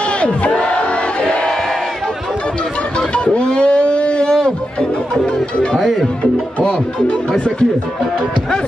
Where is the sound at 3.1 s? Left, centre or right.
Left.